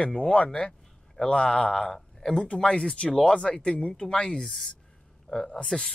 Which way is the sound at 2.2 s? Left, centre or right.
Centre.